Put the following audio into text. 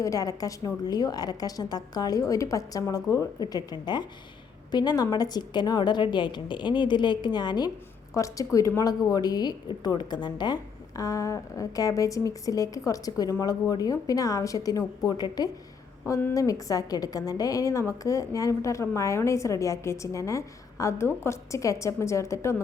ഒരു അരക്കഷ്ണം ഉള്ളിയോ അരക്കഷ്ണം തക്കാളിയോ ഒരു പച്ചമുളകും ഇട്ടിട്ടുണ്ട്. പിന്നെ നമ്മുടെ ചിക്കനും അവിടെ റെഡി ആയിട്ടുണ്ട്. ഇനി ഇതിലേക്ക് ഞാൻ കുറച്ച് കുരുമുളക് പൊടി ഇട്ട് കൊടുക്കുന്നുണ്ട്. കാബേജ് മിക്സിലേക്ക് കുറച്ച് കുരുമുളക് പൊടിയും പിന്നെ ആവശ്യത്തിന് ഉപ്പും ഇട്ടിട്ട് ഒന്ന് മിക്സാക്കി എടുക്കുന്നുണ്ട്. ഇനി നമുക്ക് ഞാനിവിടെ മയോണൈസ് റെഡിയാക്കി വെച്ചിട്ടുണ്ടെന്നെ, അതും കുറച്ച് കെച്ചപ്പും ചേർത്തിട്ട് ഒന്ന്.